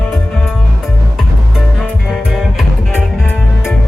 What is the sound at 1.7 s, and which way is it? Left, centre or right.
Music, centre.